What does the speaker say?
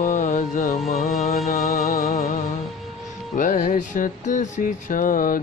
ज़माना, वहशत सी छा।